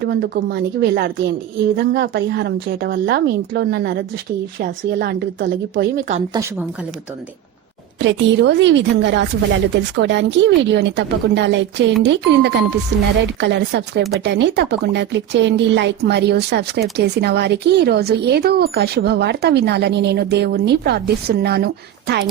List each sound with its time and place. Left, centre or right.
0.0 s a woman's voice: right
7.9 s speech: right